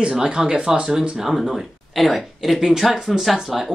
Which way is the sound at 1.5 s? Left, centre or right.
Centre.